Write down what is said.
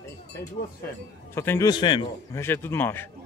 Tem duas fêmeas. Só tem duas fêmeas, o resto é tudo macho.